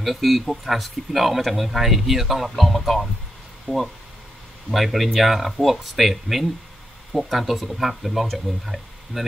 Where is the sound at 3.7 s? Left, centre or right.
Left.